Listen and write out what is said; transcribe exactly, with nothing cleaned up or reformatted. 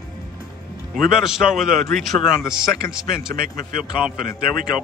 We better start with a retrigger on the second spin to make me feel confident. There we go.